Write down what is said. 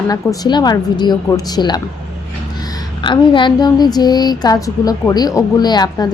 রান্না করছিলাম আর ভিডিও করছিলাম। আমি র্যান্ডমলি যেই কাজগুলো করি ওগুলো আপনাদের।